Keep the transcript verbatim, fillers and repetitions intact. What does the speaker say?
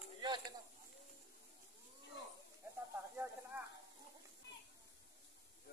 Iya cenah. Eta tah ieu cenah.